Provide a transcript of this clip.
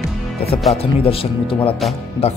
त्याचं प्राथमिक दर्शन मी तुम्हाला आता दाखवतो.